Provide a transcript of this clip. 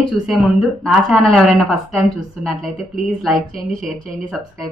చూసే ముందు నా ఛానల్ ఎవరైనా ఫస్ట్ టైం చూస్తున్నట్లయితే ప్లీజ్ లైక్ చేయండి, షేర్ చేయండి, సబ్స్క్రైబ్.